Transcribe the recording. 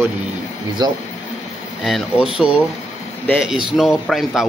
The result, and also there is no prime tower.